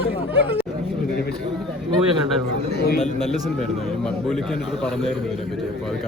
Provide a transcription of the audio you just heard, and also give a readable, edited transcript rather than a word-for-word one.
Movie എങ്ങനെ ഉണ്ടായിരുന്നു? നല്ല സിനിമയായിരുന്നു. മക്ബൂലിക്കാൻ അടുത്ത് പറഞ്ഞായിരുന്നു ഇതിനെപ്പറ്റി. അപ്പോൾ അത്.